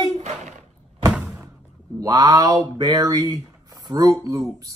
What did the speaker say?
Wild Berry Froot Loops.